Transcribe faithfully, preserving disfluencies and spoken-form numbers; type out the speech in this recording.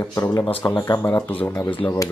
Problemas con la cámara, pues de una vez lo hago.